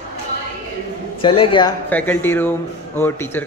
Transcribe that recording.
चले क्या faculty room, वो टीचर।